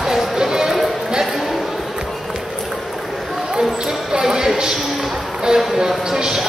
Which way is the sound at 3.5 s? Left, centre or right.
Right.